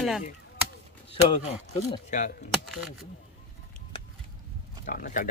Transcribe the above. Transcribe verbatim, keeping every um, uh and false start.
Lên. Sơ không, cứng rồi. Sơ. Sơ cứng. Trời, nó trời.